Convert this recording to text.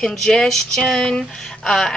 Congestion,